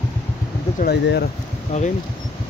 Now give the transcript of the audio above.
ادھر چڑھائی دے یار، آ گئے نہیں۔